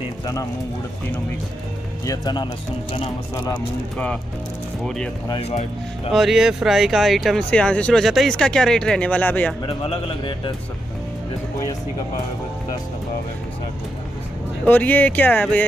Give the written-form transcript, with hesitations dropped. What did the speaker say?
चना, मूंग, उड़द तीनों मिक्स। ये चना लहसुन, चना मसाला, मूंग का, और ये फ्राई वाइट। और ये फ्राई का आइटम से यहाँ से शुरू हो जाता है। इसका क्या रेट रहने वाला है भैया? मैडम अलग अलग रेट है सबका, जैसे कोई 80 का पाव है, कोई 50 का पाव है, कोई 60 का पाव है। और ये क्या है भैया?